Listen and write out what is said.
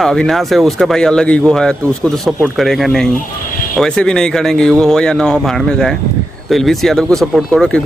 अविनाश है उसका भाई अलग ईगो है, तो उसको तो सपोर्ट करेंगे नहीं, वैसे भी नहीं करेंगे, ईगो हो या ना हो भाड़ में जाए। तो एलविश यादव को सपोर्ट करो, क्योंकि।